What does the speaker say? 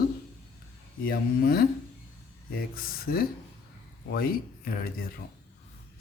M X Y எழுதிடுறோம்.